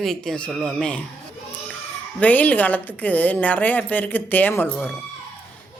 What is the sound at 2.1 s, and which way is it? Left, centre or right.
A woman's voice, left.